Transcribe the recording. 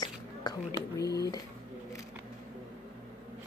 Cody Reed.